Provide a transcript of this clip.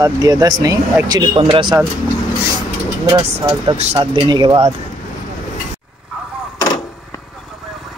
साथ दिया, 10 नहीं, एक्चुअली 15 साल, 15 साल तक साथ देने के बाद।